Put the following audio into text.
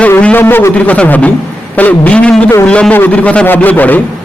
উল্লম্ব গতির কথা ভাবি, তাহলে বি বিন্দুতে উল্লম্ব গতির কথা ভাবলে পরে।